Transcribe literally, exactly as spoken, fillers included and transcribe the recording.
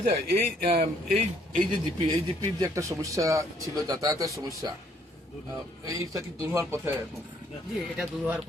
আচ্ছা, এই আম, এই এই যে জিপি, এই জিপির যে একটা সমস্যা ছিল, যাতায়াতের সমস্যা, আহ, এইটা কি দূর হওয়ার পথে এখন? জি, এটা দূর হওয়ার।